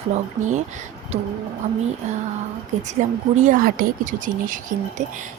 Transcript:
Blog নিয়ে। তো আমি গেছিলাম গড়িয়াহাটে কিছু জিনিস কিনতে।